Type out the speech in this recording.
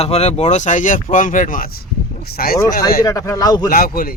তারপরে বড় সাইজের পমফ্রেট মাছ, বড় সাইজের একটা লাউ ফলি।